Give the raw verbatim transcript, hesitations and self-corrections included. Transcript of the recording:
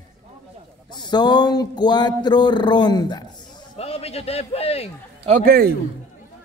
Son cuatro rondas. Vamos, bicho, ustedes pueden. Ok.